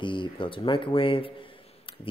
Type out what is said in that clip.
The built-in microwave,